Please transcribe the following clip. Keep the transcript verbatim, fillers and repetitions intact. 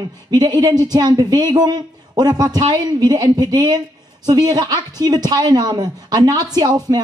Wie der Identitären Bewegung oder Parteien wie der N P D sowie ihre aktive Teilnahme an Nazi-Aufmärschen.